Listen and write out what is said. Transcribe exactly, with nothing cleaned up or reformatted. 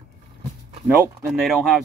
Nope, and they don't have